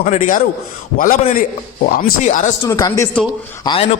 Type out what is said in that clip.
రెడ్డి గారు వల్లభనేని వంశీ అరెస్టును ఖండిస్తూ ఆయన.